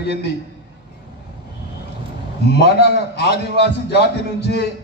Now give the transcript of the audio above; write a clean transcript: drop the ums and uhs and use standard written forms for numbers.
జరిగింది. మన ఆదివాసీ జాతి నుంచి.